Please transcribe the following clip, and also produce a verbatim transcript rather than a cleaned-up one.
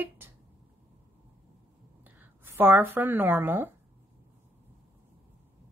Far From Normal.